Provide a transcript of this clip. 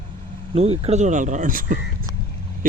నువ్వు ఇక్కడ చూడాలి రా.